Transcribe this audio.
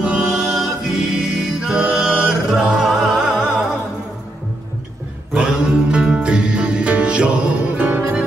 Mediterrani. Quan jo.